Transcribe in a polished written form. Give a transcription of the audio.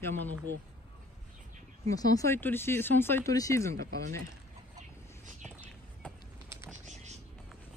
山の方。今山菜採りシーズンだからね。